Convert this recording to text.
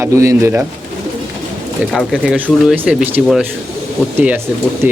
দুদিন ধরে, কালকে থেকে শুরু হয়েছে বৃষ্টি পড়া, পড়তেই আছে পড়তেই।